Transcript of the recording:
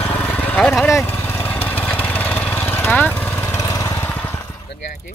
Thử thử đi. Đó.